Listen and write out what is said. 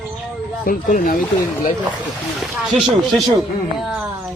চলেন, আমি তো লাইফ। শিশু শিশু।